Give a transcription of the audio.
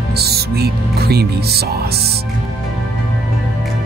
Sweet, creamy sauce.